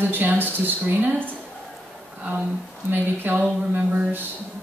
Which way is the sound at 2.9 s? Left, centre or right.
Right.